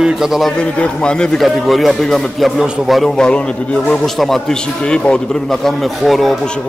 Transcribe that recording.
Καταλαβαίνετε, έχουμε ανέβει κατηγορία, πήγαμε πια πλέον στο βαρέον βαρών, επειδή εγώ έχω σταματήσει και είπα ότι πρέπει να κάνουμε χώρο όπως έχω.